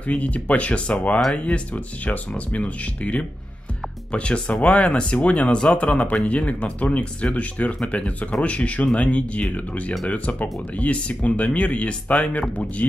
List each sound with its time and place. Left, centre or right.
0.1 s speech: left